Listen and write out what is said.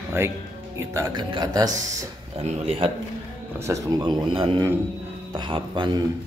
Baik, kita akan ke atas dan melihat proses pembangunan tahapan.